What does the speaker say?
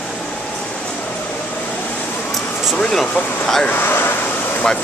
For some reason, I'm fucking tired. My